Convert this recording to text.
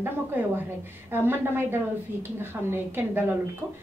Dama koy wax rek, man damay dalal fii ki nga xam ne kenn dalalut ko.